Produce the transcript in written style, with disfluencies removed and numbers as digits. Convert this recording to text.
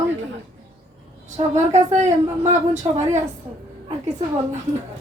সবার কাছে মা বোন সবারই আছে, আর কিছু বললাম না।